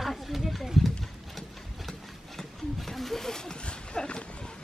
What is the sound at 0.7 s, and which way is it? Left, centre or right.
Clip-clop, centre.